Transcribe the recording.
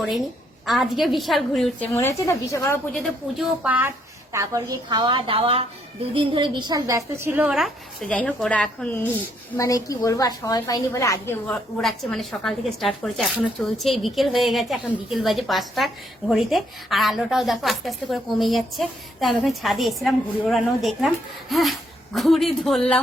করেনি। আজকে বিশাল ঘুড়ি উঠছে, মনে হচ্ছে না বিশ্বকর্মা পুজোতে পুজো পাঠ, তারপর গিয়ে খাওয়া দাওয়া, দুদিন ধরে বিশাল ব্যস্ত ছিল ওরা। তো যাই হোক, ওরা এখন মানে কি বলবো, আর সময় পায়নি বলে আজকে ওড়াচ্ছে, মানে সকাল থেকে স্টার্ট করেছে, এখনো চলছে। বিকেল হয়ে গেছে, এখন বিকেল বাজে 5টা ঘড়িতে। আর আলোটাও দেখো আস্তে আস্তে করে কমে যাচ্ছে। তো আমি এখন ছাদে এসেছিলাম, ঘুড়ি ওড়ানো দেখলাম, হ্যাঁ ঘুড়ি ধরলাম।